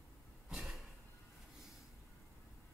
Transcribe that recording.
(no speech)